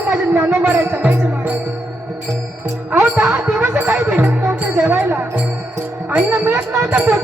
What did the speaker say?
माझे ज्ञानोबाराय चालायचे महाराज. अहो, 10 दिवस काही भेटत नव्हतं जेवायला, अन्न मिळत नव्हतं.